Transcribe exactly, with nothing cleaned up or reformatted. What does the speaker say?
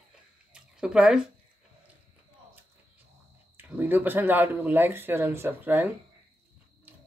तो friends, video पसंद आए तो like, share and subscribe.